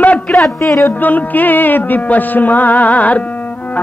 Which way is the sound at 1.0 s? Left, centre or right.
Left.